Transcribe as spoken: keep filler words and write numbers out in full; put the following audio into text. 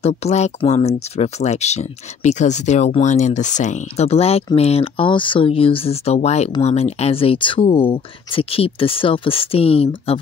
the black woman's reflection because they're one and the same. The black man also uses the white woman as a tool to keep the self-esteem of